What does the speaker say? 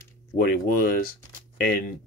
what it was. And